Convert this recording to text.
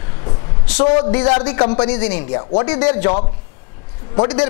So these are the companies in India. What is their job? What is their